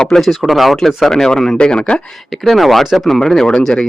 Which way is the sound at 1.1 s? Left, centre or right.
Centre.